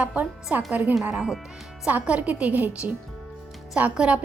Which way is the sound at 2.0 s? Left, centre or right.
Right.